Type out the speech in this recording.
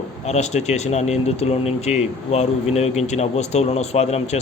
Arrest చేసిన నిందితుల నుంచి వారు వినియోగించిన వస్తువులను స్వాధీనం.